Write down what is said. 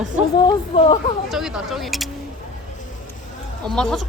무서웠어. 저기다 저기. 엄마 사줄.